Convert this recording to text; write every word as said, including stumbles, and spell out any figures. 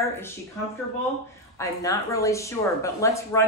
Is she comfortable? I'm not really sure, but let's run.